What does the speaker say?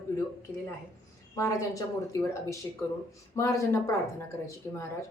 Video केलेला आहे. महाराजांच्या मूर्तीवर अभिषेक करून महाराजांना प्रार्थना करायची की महाराज.